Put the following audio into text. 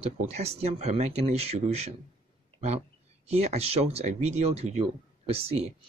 The potassium permanganate solution. Well, here I showed a video to you to see.